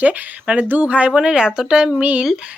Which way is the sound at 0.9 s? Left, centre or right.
Right.